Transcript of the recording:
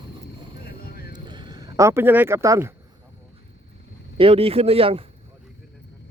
เอาเป็นยังไงกัปตัน เอวดีขึ้นหรือยัง